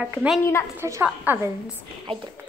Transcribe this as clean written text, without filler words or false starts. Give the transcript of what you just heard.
I recommend you not to touch hot ovens. I did.